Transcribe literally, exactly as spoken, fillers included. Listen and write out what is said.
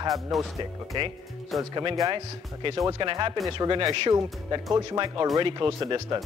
Have no stick, okay? So let's come in, guys. Okay, so what's gonna happen is we're gonna assume that Coach Mike already closed the distance.